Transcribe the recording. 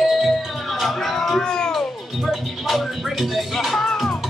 Murky Motor bringing the heat.